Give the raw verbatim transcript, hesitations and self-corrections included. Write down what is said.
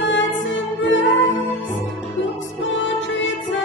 Night's embrace, books, portraits.